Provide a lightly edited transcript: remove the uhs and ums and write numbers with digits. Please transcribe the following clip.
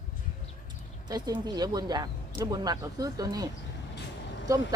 แต่สิ่งที่ยายบุญอยากยายบุญมักก็คือตัวนี้ ส้มต